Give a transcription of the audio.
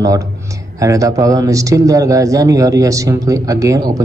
Not. And if the problem is still there guys, then you have to just simply again open.